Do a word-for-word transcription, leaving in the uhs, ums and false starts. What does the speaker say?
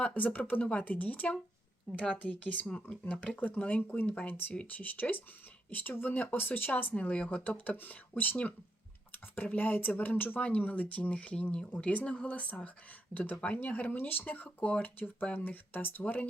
Запропонувати дітям дати якісь, наприклад, маленьку інвенцію чи щось, і щоб вони осучаснили його. Тобто учні вправляються в аранжуванні мелодійних ліній у різних голосах, додавання гармонічних акордів певних та створення.